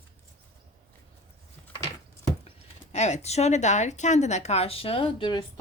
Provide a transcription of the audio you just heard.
Evet, şöyle der: kendine karşı dürüst.